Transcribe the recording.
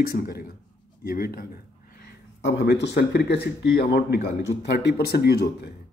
करेगा, ये वेट आ गया। अब हमें तो सल्फ्यूरिक एसिड की अमाउंट निकालनी जो 30% यूज होते हैं।